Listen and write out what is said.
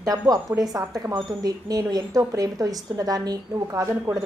డబ్బు అప్పుడే సార్థకమవుతుంది. నేను ఎంతో ప్రేమతో ఇస్తున్న దాన్ని నువ్వు కాదనకూడదు.